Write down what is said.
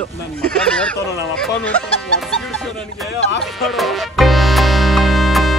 ನನ್ನ ಮಗ ನೋಡ್ತಾನೋ, ನಮ್ಮ ಅಪ್ಪ ನೋಡ್ತಾನೋ, ನನಗೆ ಆಫ್ ಮಾಡು.